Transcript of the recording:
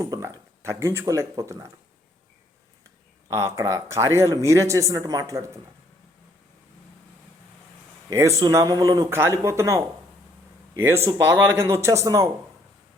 ఉంటున్నారు, తగ్గించుకోలేకపోతున్నారు. అక్కడ కార్యాలు మీరే చేసినట్టు మాట్లాడుతున్నారు. యేసు నామములో నువ్వు కాలిపోతున్నావు, యేసు పాదాల కింద వచ్చేస్తున్నావు.